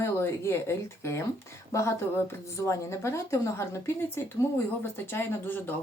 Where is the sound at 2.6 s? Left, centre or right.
Left.